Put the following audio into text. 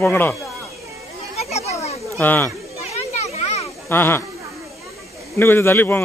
போங்கடா. ஆ ஆஹா, இன்னும் கொஞ்சம் தள்ளி போங்க.